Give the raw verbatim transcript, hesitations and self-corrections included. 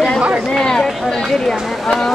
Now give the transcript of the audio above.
ね、アルジェリアね。